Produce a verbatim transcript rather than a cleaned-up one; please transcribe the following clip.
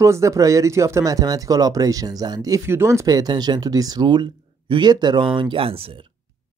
The priority of the mathematical operations, and if you don't pay attention to this rule, you get the wrong answer.